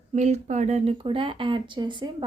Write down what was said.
Milk పౌడర్ని కూడా add చేసి.